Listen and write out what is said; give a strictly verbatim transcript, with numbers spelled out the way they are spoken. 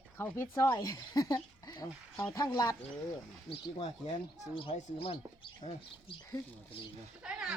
เขาพิษซอย เขาทั้งรัด เออมีกิ๊กมาเขียนซื้อไผซื้อมันเออ